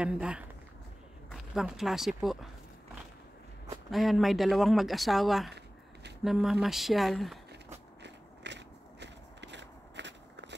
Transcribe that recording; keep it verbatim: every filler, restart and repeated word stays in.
Ganda. Ibang klase po. Ayan, may dalawang mag-asawa na mamasyal.